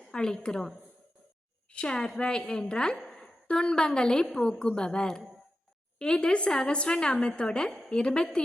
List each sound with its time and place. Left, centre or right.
0.1 s a woman's voice: centre
1.7 s a woman's voice: centre